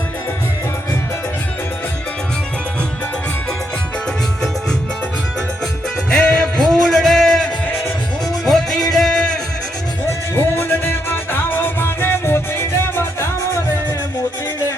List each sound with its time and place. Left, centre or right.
6.1 s music: centre
8.4 s music: centre
10.3 s music: left